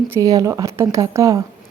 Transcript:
చేయాలో అర్థం కాక.